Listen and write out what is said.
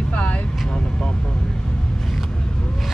5. On the bumper.